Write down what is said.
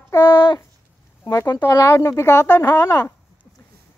May kunto alaon no bigatan, hana.